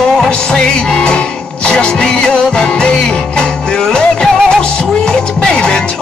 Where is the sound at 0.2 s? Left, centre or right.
Centre.